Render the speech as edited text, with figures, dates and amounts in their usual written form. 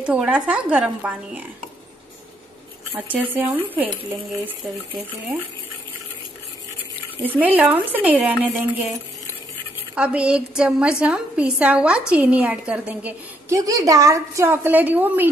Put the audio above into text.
थोड़ा सा गर्म पानी है, अच्छे से हम फेंट लेंगे इस तरीके से। इसमें लम्स नहीं रहने देंगे। अब 1 चम्मच हम पिसा हुआ चीनी ऐड कर देंगे, क्योंकि डार्क चॉकलेट वो।